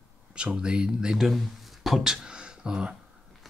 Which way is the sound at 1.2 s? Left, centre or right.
Centre.